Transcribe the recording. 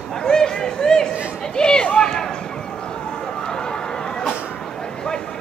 Выше, выше! Один!